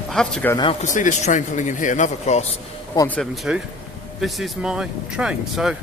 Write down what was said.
I have to go now, because see this train pulling in here, another class 172. This is my train, so.